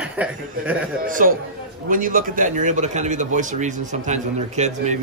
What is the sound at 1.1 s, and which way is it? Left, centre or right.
A man's voice, right.